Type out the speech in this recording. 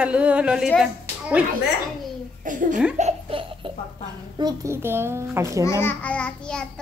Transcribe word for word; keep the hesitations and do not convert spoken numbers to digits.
Saludos, Lolita. Uy. ¿Mm? Mi tía. ¿A quién, A la, a la tía.